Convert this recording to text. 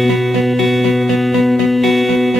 (no speech)